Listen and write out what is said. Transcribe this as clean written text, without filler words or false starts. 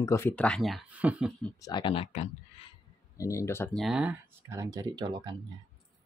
Ke fitrahnya. Seakan-akan. Ini Indosatnya, sekarang cari colokannya.